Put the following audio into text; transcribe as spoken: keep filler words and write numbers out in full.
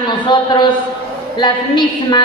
Nosotros las mismas.